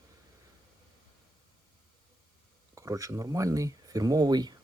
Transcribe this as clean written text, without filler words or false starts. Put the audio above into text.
Коротше, нормальний, фірмовий.